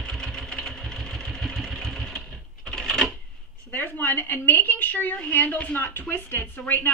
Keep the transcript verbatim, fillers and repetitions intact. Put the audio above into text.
So there's one, and making sure your handle's not twisted. So right now